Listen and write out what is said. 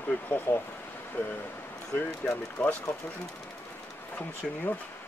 Kocher Grill, der mit Gaskartuschen funktioniert.